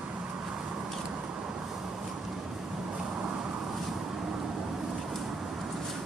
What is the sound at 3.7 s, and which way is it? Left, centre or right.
Vehicle, centre.